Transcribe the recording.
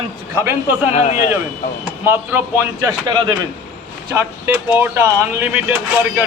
খাবেন তো স্যার, না নিয়ে যাবেন? মাত্র 50 টাকা দেবেন, 4টে পরোটা, আনলিমিটেড তরকারি।